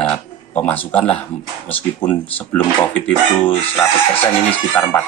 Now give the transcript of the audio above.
Pemasukan lah, meskipun sebelum COVID itu 100%, ini sekitar 40.